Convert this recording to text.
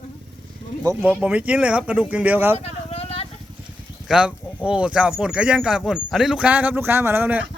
บ่มีจิ้นเลยครับ กระดูกอย่างเดียวครับ ครับ โอ้ สาวฝนก็แย่งกันฝน อันนี้ลูกค้าครับ ลูกค้ามาแล้วครับเนี่ย